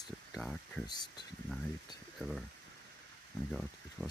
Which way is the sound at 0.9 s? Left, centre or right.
Centre.